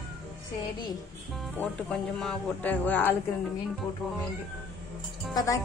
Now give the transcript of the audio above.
சரி போட்டு கொஞ்சமாக போட்டு ஒரு ஆளுக்கு 2 மீன் போட்டுருவோமேண்டு. இப்போ தான்.